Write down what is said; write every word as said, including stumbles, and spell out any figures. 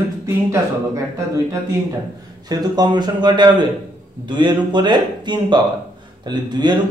তিনটা চলক, একটা দুইটা তিনটা, সেহেতু কম্বিনেশন কয়টা হবে? দুইয়ের উপরে তিন পাওয়ার। তাহলে দুইয়ের।